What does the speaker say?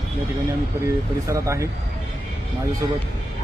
या ठिकाणी आम्ही परिसरात आहे. माझ्यासोबत.